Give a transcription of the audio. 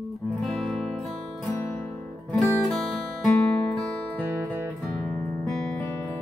(no speech)